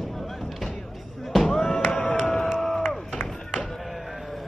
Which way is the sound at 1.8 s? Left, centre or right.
Left.